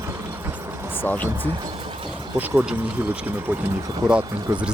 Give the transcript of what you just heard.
Саджанці. Пошкоджені гілочки, ми потім їх акуратненько зрізаємо.